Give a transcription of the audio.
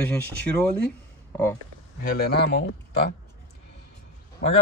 A gente tirou ali, ó, relé na mão, tá? Mas,